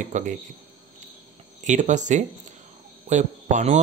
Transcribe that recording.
වගේ එකෙක්. ඊට පස්සේ ඔය පණුව.